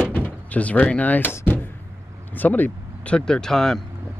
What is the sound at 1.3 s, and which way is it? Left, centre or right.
Door, left.